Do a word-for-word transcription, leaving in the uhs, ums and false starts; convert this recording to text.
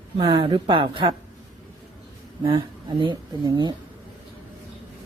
มาหรือเปล่าครับ นะ อันนี้เป็นอย่างนี้